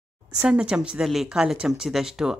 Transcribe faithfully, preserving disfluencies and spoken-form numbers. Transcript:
ಸಣ್ಣ ಚಮಚದಲ್ಲಿ ಕಾಲು ಚಮಚದಷ್ಟು.